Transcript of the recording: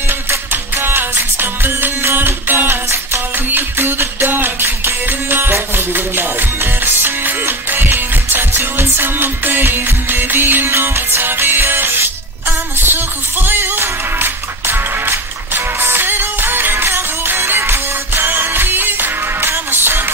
I'm gonna be really mad at you. Medicine in the pain, the tattoo inside my brain. Baby, you know it's obvious. I'm a sucker for you. Say the word and I'll go anywhere blindly. I'm a sucker.